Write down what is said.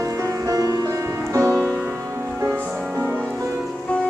(no speech)